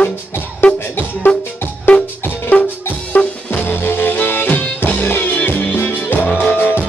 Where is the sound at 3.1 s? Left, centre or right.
Left.